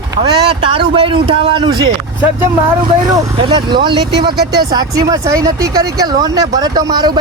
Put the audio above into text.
હવે તારું બૈરું ઉઠાવવાનું છે. સાહેબ, ચમ મારું બૈરું? એટલે લોન લેતી વખતે સાક્ષીમાં સહી નથી કરી કે લોન ને ભરે તો મારું.